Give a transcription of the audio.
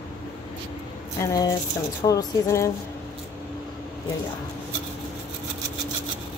And then some total seasoning. Yeah.